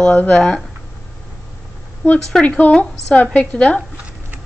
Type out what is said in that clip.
Love that. Looks pretty cool, so I picked it up.